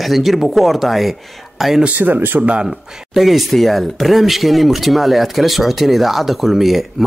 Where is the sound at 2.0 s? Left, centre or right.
Right.